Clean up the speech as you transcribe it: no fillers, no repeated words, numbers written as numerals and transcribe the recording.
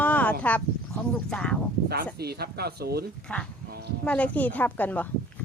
ทับ ของลูกสาว 34/90 ค่ะ อ๋อ บ้านเลขที่ทับกันบ่?